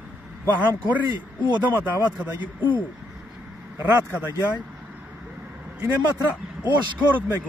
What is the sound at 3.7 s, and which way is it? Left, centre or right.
Speech, right.